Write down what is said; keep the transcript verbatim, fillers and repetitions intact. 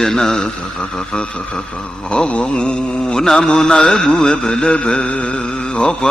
Na ọ bụ ọnwụ na mụ na egbu ebelebe ọkwa.